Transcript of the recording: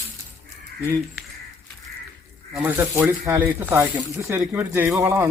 ഈ നമ്മളുടെ പോളിഫാലേറ്റ് സഹായിക്കും. ഇത് ശരിക്കും ഒരു ജൈവവളമാണ്.